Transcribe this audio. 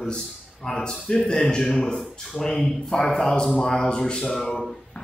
Was on its fifth engine with 25,000 miles or so.